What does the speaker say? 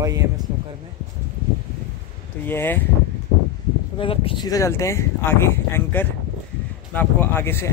भाई MS locker में। तो ये है। तो अब सीधा चलते हैं आगे एंकर, मैं आपको आगे से।